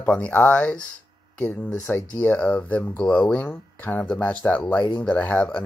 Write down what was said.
On the eyes, getting this idea of them glowing, kind of to match that lighting that I have.